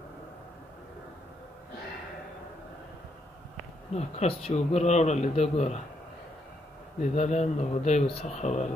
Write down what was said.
دا کس چې اوبه راوړلې، ده ګوره، لیدلی هم ده، خو دی به څه خبر.